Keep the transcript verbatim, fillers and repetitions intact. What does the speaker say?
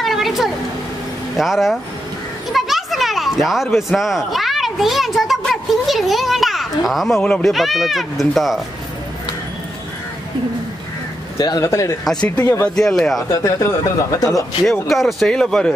வர சொல்லு. யாரா? இப்ப பேசுனால. யார் பேசுனா? யாரு என் சொத்த பூரா திங்கிருக்கு ஏன்டா? ஆமா, உங்களை அப்படியே பத்து லட்சம் தின்ட்டா. சரி, அந்த வெத்தலை எடு. சிட்டிங்க பாத்தியா இல்லையா? வெத்தலை வெத்தலை வெத்தலை தான் வெத்தலை. ஏ உட்கார ஸ்டைல பாரு.